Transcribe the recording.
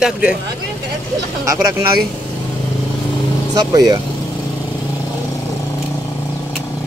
Aku deh. Aku ora kenal iki. Siapa ya?